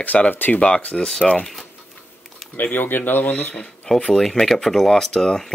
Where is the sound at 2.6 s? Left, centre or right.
Left.